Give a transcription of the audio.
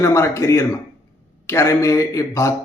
મારા કેરિયરમાં ક્યારે મેં એ ભાત.